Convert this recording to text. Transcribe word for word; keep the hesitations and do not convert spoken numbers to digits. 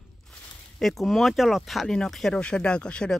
Ê cũng mua cho lọt thả đi nó khi đâu sẽ đời có sẽ đời.